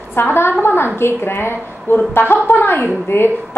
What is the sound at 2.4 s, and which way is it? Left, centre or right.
Speech, left.